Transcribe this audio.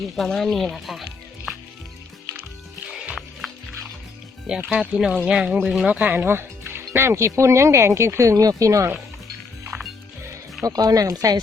อยู่ประมาณนี้แหละค่ะ เดี๋ยวพาพี่น้องย่างเบิ่งเนาะค่ะเนาะ น้ำขี้ฝุ่นยังแดงจึงคืงอยู่พี่น้อง แล้วก็น้ำใส่